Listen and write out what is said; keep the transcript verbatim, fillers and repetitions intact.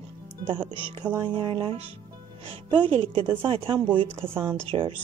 Daha ışık alan yerler. Böylelikle de zaten boyut kazandırıyoruz.